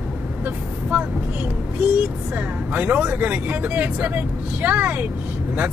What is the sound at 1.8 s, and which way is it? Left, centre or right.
Speech, centre.